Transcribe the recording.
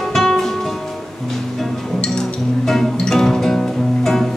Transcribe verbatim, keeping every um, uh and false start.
(no speech)